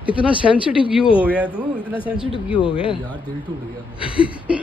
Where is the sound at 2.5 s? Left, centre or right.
Centre.